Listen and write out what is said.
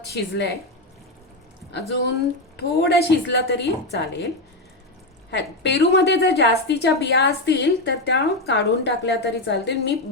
शिजलंय, अजून थोडं शिजलं तरी चालेल. पेरूमध्ये जर जास्तीच्या बिया असतील तर त्या काढून टाकल्या तरी चालतील. मी